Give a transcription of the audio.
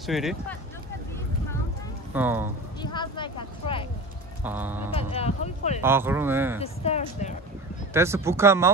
Sweetie? But look at this mountain. 어. It has like a track. 아. Look at how you call it? 아, 그러네. The stairs there. That's 북한.